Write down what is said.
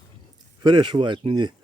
Fresh White мені.